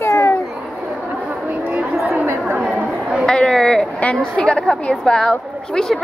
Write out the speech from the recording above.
And she got a copy as well. We should.